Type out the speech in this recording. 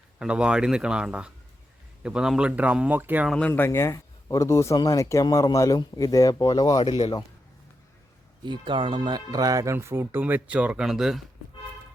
കണ്ട വാടി നിൽക്കണ കണ്ട. ഇപ്പോൾ നമ്മൾ ഡ്രമ്മൊക്കെ ആണെന്നുണ്ടെങ്കിൽ ഒരു ദിവസം നനയ്ക്കാൻ മറന്നാലും ഇതേപോലെ വാടില്ലല്ലോ. ഈ കാണുന്ന ഡ്രാഗൺ ഫ്രൂട്ടും വെച്ചോർക്കണത്.